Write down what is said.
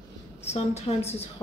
Sometimes it's